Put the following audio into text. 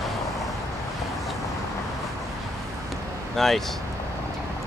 Nice.